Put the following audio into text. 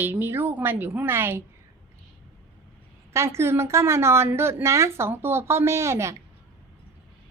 มีลูกมันอยู่ข้างใน กลางคืนมันก็มานอนด้วยนะสองตัวพ่อแม่เนี่ย